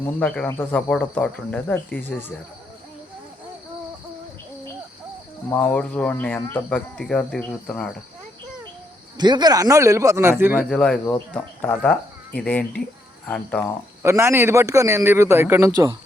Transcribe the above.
ముందు అక్కడంతా సపోటా తోట ఉండేది, అది తీసేశారు. మా వాడు చూడండి ఎంత భక్తిగా తిరుగుతున్నాడు. తిరుగుతారు అన్నోళ్ళు వెళ్ళిపోతున్నారు. మధ్య మధ్యలో అది చూస్తాం, తాత ఇదేంటి అంటాం. నాని ఇది పట్టుకో, నేను తిరుగుతా ఇక్కడ నుంచో.